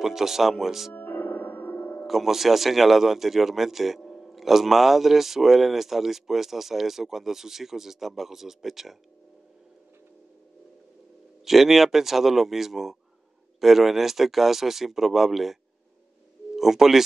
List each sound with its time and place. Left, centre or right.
0.0 s speech: centre
0.9 s music: left
2.0 s a man's voice: centre
11.4 s a man's voice: centre
16.5 s speech: centre